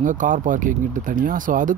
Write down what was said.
Car பார்க்கிங்ட்டு தனியாக. So அதுக்கு.